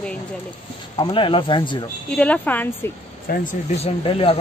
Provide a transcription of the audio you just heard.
ರೇಂಜಲ್ಲಿ. ಆಮೇಲೆ ಎಲ್ಲ ಫ್ಯಾನ್ಸಿ ಇದು. ಇದೆಲ್ಲ fancy. Fancy decent daily.